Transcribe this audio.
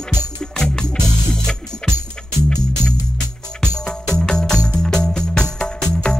(no speech)